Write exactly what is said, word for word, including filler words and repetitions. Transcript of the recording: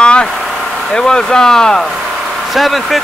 It was uh, seven fifty.